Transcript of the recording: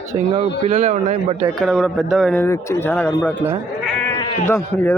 So ఇంకా పిల్లలే ఉన్నాయి, బట్ ఎక్కడ కూడా పెద్దవి అనేది చాలా కనపడట్లే. చూద్దాం.